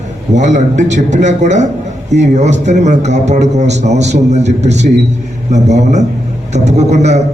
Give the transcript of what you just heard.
వాళ్ళు అడ్డు చెప్పినా కూడా ఈ వ్యవస్థని మనం కాపాడుకోవాల్సిన అవసరం ఉందని చెప్పేసి నా భావన. తప్పుకోకుండా.